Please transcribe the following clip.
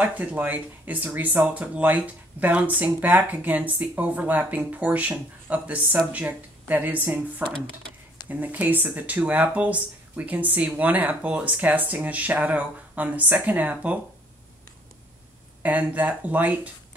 Reflected light is the result of light bouncing back against the overlapping portion of the subject that is in front. In the case of the two apples, we can see one apple is casting a shadow on the second apple, and that light